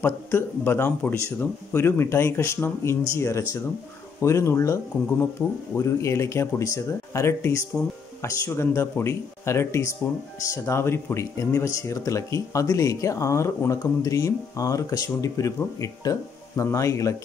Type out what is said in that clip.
10 ബദാം പൊടിച്ചതും ഒരു മിഠായി കഷ്ണം ഇഞ്ചി അരച്ചതും ഒരു നുള്ള് കുങ്കുമപ്പൂ, ഒരു ഏലക്ക പൊടിച്ചത്, അര ടീസ്പൂൺ അശ്വഗന്ധ പൊടി, അര ടീസ്പൂൺ ശതാവരി പൊടി എന്നിവ ചേർത്തിളക്കി അതിലേക്ക് 6 ഉണക്കമുന്തിരിയും 6 കശുവണ്ടിപ്പരിപ്പും ഇട്ട് നന്നായി ഇളക്കി.